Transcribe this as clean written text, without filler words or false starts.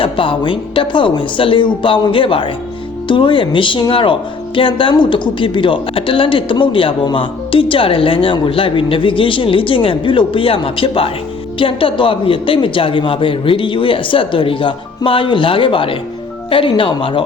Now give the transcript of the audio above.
အပါဝင်တပ်ဖွဲ့ဝင်14ဦးပါဝင်ခဲ့ပါတယ်။သူတို့ရဲ့ mission ကတော့ပျံသန်းမှုတစ်ခုဖြစ်ပြီးတော့အတ္တလန္တိသမုဒ္ဒရာပေါ်မှာတိကျတဲ့လမ်းကြောင်းကိုလိုက်ပြီး navigation လေ့ကျင့်ခန်းပြုလုပ်ပေးရမှာဖြစ်ပါတယ်။ပျံတက်သွားပြီးသိပ်မကြာခင်မှာပဲရေဒီယိုရဲ့အဆက်အသွယ်တွေကမှားယွင်းလာခဲ့ပါတယ်။အဲ့ဒီနောက်မှာတော့